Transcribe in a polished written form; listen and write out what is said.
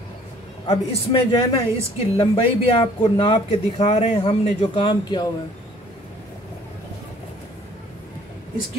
अब इसमें जो है ना, इसकी लंबाई भी आपको नाप के दिखा रहे हैं, हमने जो काम किया हुआ है। इसकी।